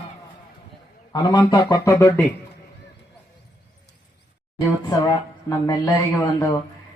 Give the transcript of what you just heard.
ಹನುಮಂತ ಕೊತ್ತದೊಡ್ಡಿ. ಉತ್ಸವ ನಮ್ಮೆಲ್ಲರಿಗೂ ಒಂದು.